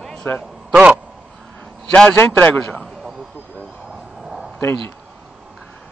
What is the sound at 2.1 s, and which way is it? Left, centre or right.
Speech, left.